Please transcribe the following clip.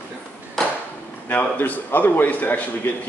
Now, there's other ways to actually get